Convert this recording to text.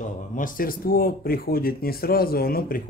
Мастерство приходит не сразу, оно приходит.